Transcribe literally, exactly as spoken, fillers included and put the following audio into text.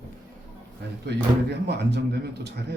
아니 또 이런 애들이 한번 안정되면 또 잘해.